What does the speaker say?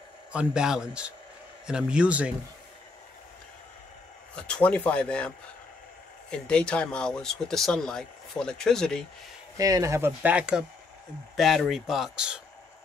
unbalanced, and I'm using a 25 amp in daytime hours with the sunlight for electricity, and I have a backup battery box.